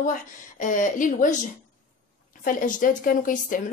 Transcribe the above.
للوجه. فالاجداد كانوا كيستعملوا.